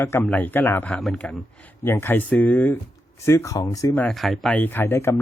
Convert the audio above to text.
กำไรก็ลาภะเหมือนกัน อย่างใครซื้อของซื้อมาขายไปขายได้กำ